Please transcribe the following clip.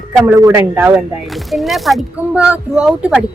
നമ്മളെ കൂടെ ഉണ്ടാവും എന്തായാലും. പിന്നെ പഠിക്കുമ്പോൾ ത്രൂ ഔട്ട്.